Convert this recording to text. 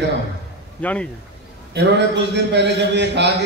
जानिए। इन्होंने कुछ दिन पहले जब ये कहा कि।